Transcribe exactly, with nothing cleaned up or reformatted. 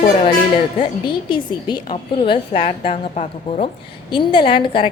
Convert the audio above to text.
போகிற வழியில் இருக்க DTCP approval flat தாங்க பார்க்க போகிறோம். இந்த லேண்ட் கரெக்ட்.